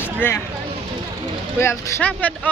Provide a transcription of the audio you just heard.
There. We have traveled.